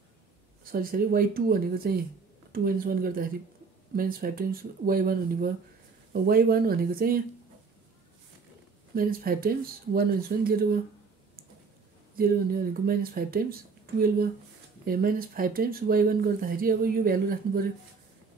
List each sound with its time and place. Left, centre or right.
0.7 s speech: right
8.9 s speech: right
12.2 s speech: right